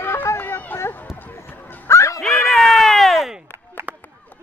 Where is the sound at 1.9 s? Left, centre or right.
Left.